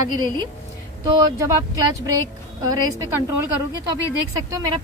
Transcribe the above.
आगे ले ली। तो जब आप clutch brake race पे कंट्रोल करोगे तो आप ये देख सकते हो मेरा।